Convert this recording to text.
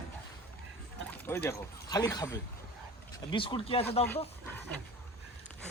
ওই দেখো খালি খাবে। বিস্কুট কি আছে দাও তো।